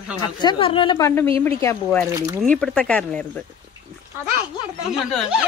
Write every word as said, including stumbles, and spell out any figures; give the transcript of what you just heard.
അച്ഛൻ പറഞ്ഞ പോലെ പണ്ട് മീൻ പിടിക്കാൻ പോവായിരുന്നു, മുങ്ങിപ്പിടുത്തക്കാരനായിരുന്നു. അതാ ഇനി അടുത്ത. ഇനിയുണ്ട്.